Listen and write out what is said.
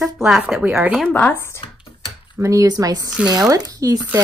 Of black that we already embossed. I'm gonna use my snail adhesive.